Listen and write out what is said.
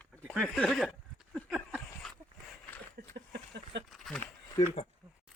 पेरू खा.